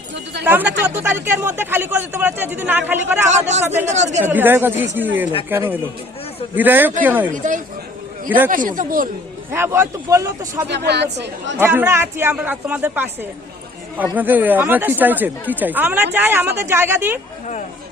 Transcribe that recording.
তা আমরা 14 তারিখের মধ্যে খালি করে দিতে বলেছে, যদি না খালি করে আমাদের সব ভেঙে চলে চলে। বিধায়ক আজকে কি এলো, কেন এলো? বিধায়ক কেন এলো? বিধায়ক কি বললো? হ্যাঁ, ওই তো বললো তো, সবই বললো তো যে আমরা আছি, আমরা তোমাদের পাশে। আপনারা কি চাইছেন? কি চাইছেন? আমরা চাই আমাদের জায়গা দিক।